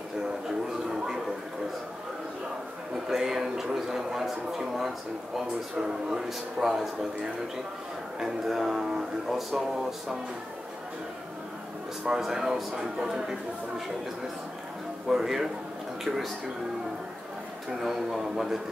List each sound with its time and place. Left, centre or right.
0.8 s a sound: centre
3.1 s speech: centre
8.2 s a man's voice: centre
12.1 s speech: centre
15.0 s a man's voice: centre
17.6 s a man's voice: centre